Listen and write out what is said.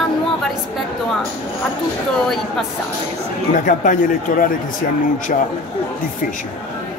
Nuova rispetto a tutto il passato. Una campagna elettorale che si annuncia difficile.